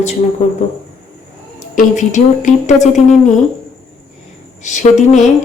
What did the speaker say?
আলোচনা করব। এই ভিডিও ক্লিপটা যেদিনে নিই সেদিনে।